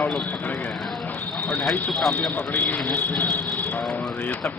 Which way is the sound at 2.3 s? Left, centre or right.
Left.